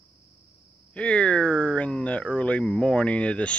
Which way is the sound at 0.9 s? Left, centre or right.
Centre.